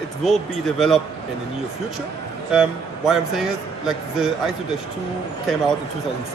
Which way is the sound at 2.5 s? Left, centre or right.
Centre.